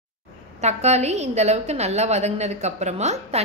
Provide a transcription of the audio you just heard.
தக்காளி இந்த அளவுக்கு நல்லா வதங்கினதுக்கு அப்புறமா